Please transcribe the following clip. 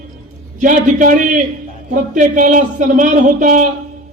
ज्या ठिकाणी प्रत्येकाला सन्मान होता.